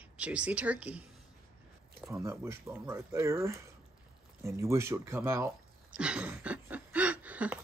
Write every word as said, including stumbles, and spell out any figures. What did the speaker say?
Juicy turkey. Find that wishbone right there. And you wish it would come out.